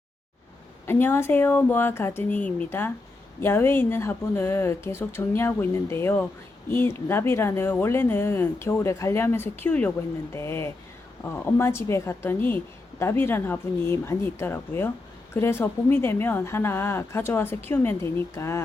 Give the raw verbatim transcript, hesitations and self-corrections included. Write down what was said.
안녕하세요. 모아 가드닝입니다. 야외에 있는 화분을 계속 정리하고 있는데요. 이 나비란을 원래는 겨울에 관리하면서 키우려고 했는데 어, 엄마 집에 갔더니 나비란 화분이 많이 있더라고요. 그래서 봄이 되면 하나 가져와서 키우면 되니까.